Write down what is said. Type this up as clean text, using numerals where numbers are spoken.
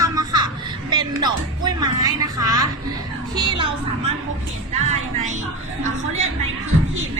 มาค่ะ เป็นดอกกล้วยไม้นะคะ ที่เราสามารถพบเห็นได้ในเขาเรียกในพื้นถิ่น